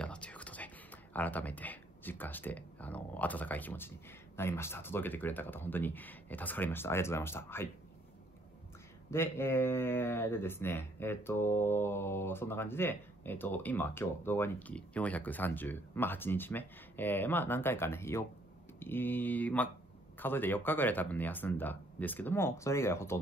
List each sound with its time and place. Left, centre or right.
0.0 s whispering: centre
1.1 s speech: centre
9.1 s speech: centre